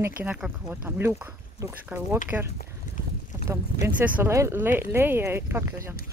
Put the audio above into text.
Энакина, как его там, Люк Скайуокер. Потом принцесса Лея, как ее?